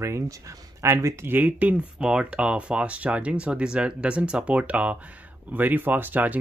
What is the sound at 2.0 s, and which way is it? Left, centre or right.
Speech, centre.